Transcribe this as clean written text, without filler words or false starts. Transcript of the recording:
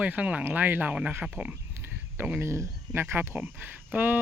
ข้างหลังไร่เรานะครับผม ตรงนี้นะครับผมก็